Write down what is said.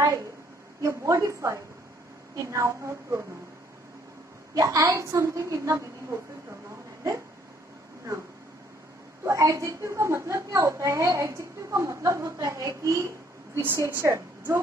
या modify a noun or pronoun या add something in the meaning of a pronoun and noun. तो adjective का मतलब क्या होता है? एडजेक्टिव का मतलब होता है कि विशेषण, जो।